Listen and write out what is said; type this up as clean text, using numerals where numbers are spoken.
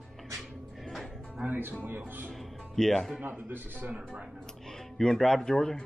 I need some wheels. Yeah. Not that this is centered right now. You want to drive to Georgia?